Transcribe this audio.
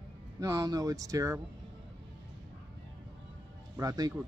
No, I don't know, it's terrible. But I think we're